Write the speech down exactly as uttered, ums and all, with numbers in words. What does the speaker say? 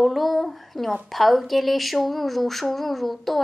Lu nhỏ phao chế lê su ru ru su ru ru tua.